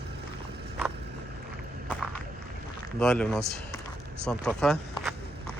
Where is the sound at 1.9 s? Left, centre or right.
Centre.